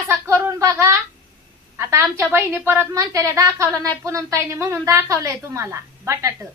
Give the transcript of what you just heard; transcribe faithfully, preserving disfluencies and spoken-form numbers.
असा करून बघा. आता आमच्या बहिणी परत म्हणते दाखवलं नाही पूनमताईने, म्हणून दाखवलंय तुम्हाला बटाट.